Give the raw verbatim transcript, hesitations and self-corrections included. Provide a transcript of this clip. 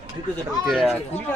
কুড়ি।